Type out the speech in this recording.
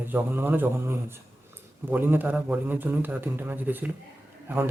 জঘন্য মানে জঘন্যই হয়েছে। বোলিংয়ের জন্যই তারা তিনটে ম্যাচ জিতেছিল। এখন।